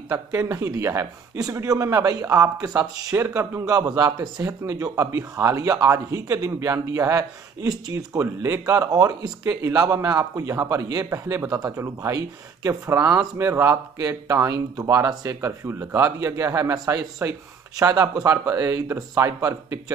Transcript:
तक के नहीं दिया है। इस वीडियो में मैं भाई आपके साथ शेयर कर दूंगा वज़ारत सेहत ने जो अभी हालिया आज ही के दिन बयान दिया है इस चीज़ को लेकर। और इसके अलावा मैं आपको यहाँ पर यह पहले बताता चलूँ भाई कि फ्रांस में रात के टाइम दोबारा से कर्फ्यू लगा दिया गया है। मैं सही शायद आपको इधर साइड पर पिक्चर।